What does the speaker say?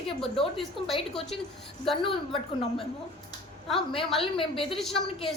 Door తీసుకుని బయటకు వచ్చి గన్ను పట్టుకున్నాం మేము. మేము మళ్ళీ మేము బెదిరించినామని కేసు.